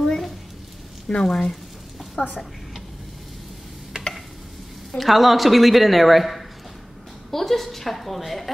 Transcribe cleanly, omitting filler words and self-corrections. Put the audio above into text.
No way. Closer. How long should we leave it in there, Ray? We'll just check on it.